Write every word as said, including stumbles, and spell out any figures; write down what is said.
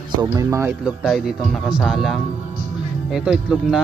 So may mga itlog tayo ditong nakasalang. Ito itlog na.